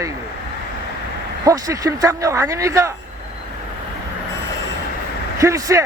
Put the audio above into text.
이거. 혹시 김창룡 아닙니까? 김씨!